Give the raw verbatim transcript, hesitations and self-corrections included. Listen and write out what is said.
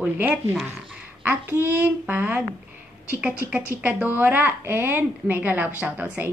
Ulit na aking pag chika chika chikadora and mega love shoutout sa inyo.